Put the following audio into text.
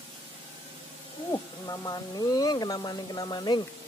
Kena maning, kena maning, kena maning.